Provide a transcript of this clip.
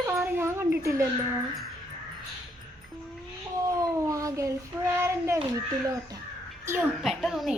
Car ഞാൻ കണ്ടിട്ടില്ലല്ലോ. ഓ, ആ ഗൾഫുകാരന്റെ വീട്ടിലോട്ടാ. അയ്യോ, പെട്ടെന്നൊന്ന്.